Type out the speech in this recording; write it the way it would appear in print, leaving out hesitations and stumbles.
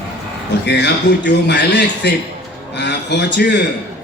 โอเคครับผู้จูงหมายเลข10โคชื่อ